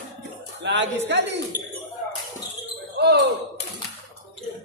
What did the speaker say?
Lagi sekali. Oh.